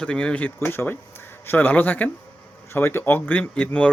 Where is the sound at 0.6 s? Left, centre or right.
Left.